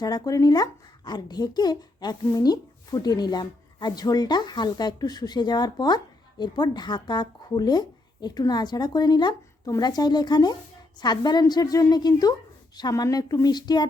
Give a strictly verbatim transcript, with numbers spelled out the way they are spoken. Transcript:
করে নিলাম আর ঢেকে এক মিনিট ফুটিয়ে নিলাম। আর ঝোলটা হালকা একটু শুষে যাওয়ার পর এরপর ঢাকা খুলে একটু নাড়াচাড়া করে নিলাম। তোমরা চাইলে এখানে স্বাদ ব্যালেন্সের জন্য কিন্তু সামান্য একটু মিষ্টি অ্যাড।